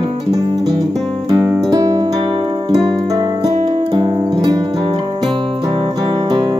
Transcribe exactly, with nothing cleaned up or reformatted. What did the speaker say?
(no speech)